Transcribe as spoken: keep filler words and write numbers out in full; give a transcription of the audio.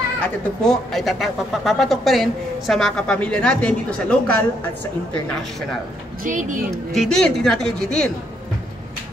At ito po ay tata- papatok pa rin sa mga kapamilya natin dito sa local at sa international. Jadine. Jadine, tignan natin kay Jadine.